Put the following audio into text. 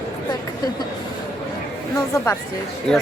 Tak. No zobaczcie.